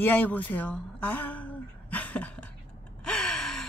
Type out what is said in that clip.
이 아이 보세요. 아.